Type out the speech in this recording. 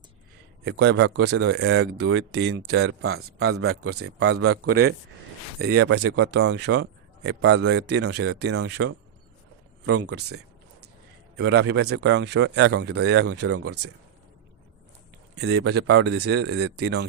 এ কয় ভাগ করছে? ধরো 1 2 3 4 5, 5 ভাগ করছে। 5 ভাগ করে রিয়া পাইছে কত অংশ? এই 5 ভাগের 3 অংশ, 3 অংশ রং করছে। এবার রাফি পাইছে কয় অংশ? 1 অংশ, ধরো 1 অংশ রং করছে। এই যে এই পাশে পাউডার দিছে, এই যে 3 অংশ।